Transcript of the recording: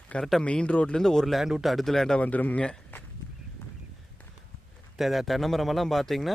கரெக்டாக மெயின் ரோட்லேருந்து ஒரு லேண்ட் விட்டு அடுத்த லேண்டாக வந்துடுங்க. தென்னை மரமெல்லாம் பார்த்தீங்கன்னா.